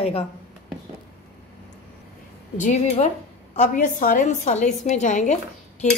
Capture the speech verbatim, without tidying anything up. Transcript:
जाएगा। जी वीवर, अब ये सारे मसाले इसमें जाएंगे, ठीक।